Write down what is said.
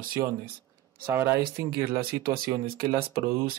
Emociones, sabrá distinguir las situaciones que las producen.